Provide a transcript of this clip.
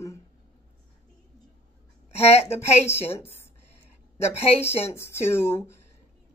Had the patience to